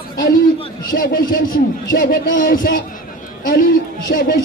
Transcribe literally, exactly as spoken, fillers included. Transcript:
Ali Shagon Shamsu, Shagon Ɗan Hausa, Ali Shagon.